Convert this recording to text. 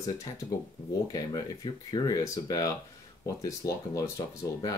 As a tactical wargamer, if you're curious about what this lock and load stuff is all about,